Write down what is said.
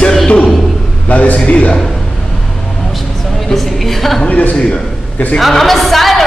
Ser tú la decidida. Soy muy decidida. Muy decidida. ¿Qué signo I'm a